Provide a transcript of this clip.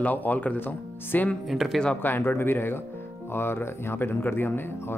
Allow all कर देता हूँ। सेम इंटरफेस आपका एंड्रॉयड में भी रहेगा और यहाँ पे डन कर दिया हमने। और